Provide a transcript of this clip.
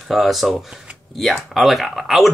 So yeah, I would.